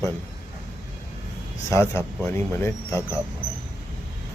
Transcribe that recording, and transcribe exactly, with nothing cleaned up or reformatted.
પણ સાથ આપવાની મને તક આપો.